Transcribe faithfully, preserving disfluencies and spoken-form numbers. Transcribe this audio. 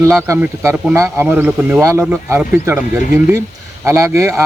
జిల్లా కమిటీ తరపున అమరులకు నివాళులు అర్పించడం జరిగింది. అలాగే.